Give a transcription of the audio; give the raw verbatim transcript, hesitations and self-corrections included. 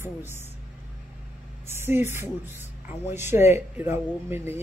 Foods, seafoods, àwọn iṣẹ́ ìràwọ̀ omi nìyẹn.